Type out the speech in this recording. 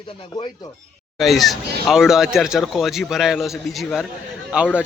Guys, આવડો અત્યારે ચરખો હજી ભરાયેલો છે બીજી વાર આવડો.